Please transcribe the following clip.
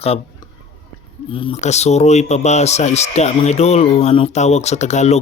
Makasuroy pa ba sa isda, mga idol, o anong tawag sa Tagalog?